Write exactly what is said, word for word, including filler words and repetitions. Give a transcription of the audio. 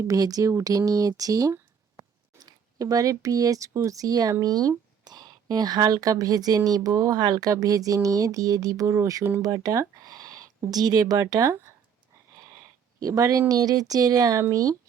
ভেজে উঠে নিয়েছি। এবারে পেঁয়াজ কুচি আমি হালকা ভেজে নিব। হালকা ভেজে নিয়ে দিয়ে দিব রসুন বাটা, জিরে বাটা। এবারে নেড়ে চেড়ে আমি।